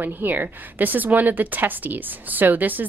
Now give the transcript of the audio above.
In here, this is one of the testes. So this is